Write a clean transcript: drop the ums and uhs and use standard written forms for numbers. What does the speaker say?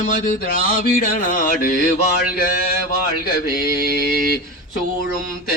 எமது திராவிட நாடு வாழ்க வாழ்கவே. சூழும்.